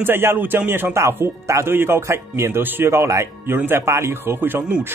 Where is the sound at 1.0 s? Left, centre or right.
Right.